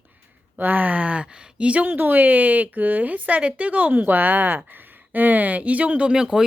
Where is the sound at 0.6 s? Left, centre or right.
Right.